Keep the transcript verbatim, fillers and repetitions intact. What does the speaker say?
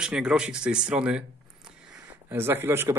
Grosik z tej strony. Za chwileczkę.